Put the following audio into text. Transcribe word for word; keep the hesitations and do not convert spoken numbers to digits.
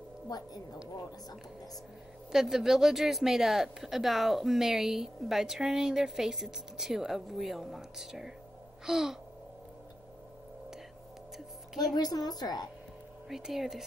What in the world is up with this? That the villagers made up about Mary by turning their faces into a real monster. Oh, that's scary. Wait, where's the monster at? Right there. There's